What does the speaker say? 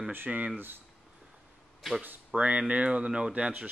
The machine's looks brand new, the no dents or